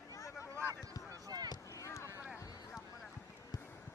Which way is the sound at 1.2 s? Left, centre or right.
Right.